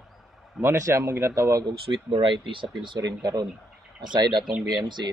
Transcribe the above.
Mao na siya among ginatawag og sweet variety sa Pilsorin karon. Aside atong BMC.